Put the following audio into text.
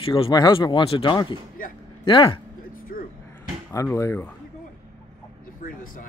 She goes, my husband wants a donkey. Yeah. Yeah. It's true. Unbelievable. Where are you going? He's afraid of the sign.